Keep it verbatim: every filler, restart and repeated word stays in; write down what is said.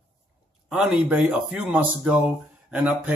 on eBay a few months ago, and I paid.